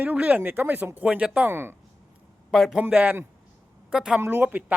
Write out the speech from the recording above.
รู้เรื่องเนี่ยก็ไม่สมควรจะต้อง เปิดพรมแดน ก็ทำรั้วปิดต